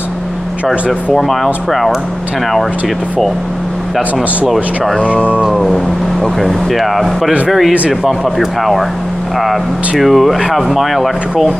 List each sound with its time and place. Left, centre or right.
1.1 s speech: centre
5.0 s speech: left
5.4 s speech: centre